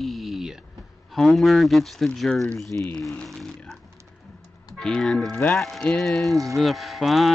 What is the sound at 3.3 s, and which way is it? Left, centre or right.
Speech, centre.